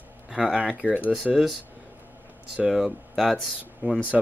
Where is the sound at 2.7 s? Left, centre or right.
Centre.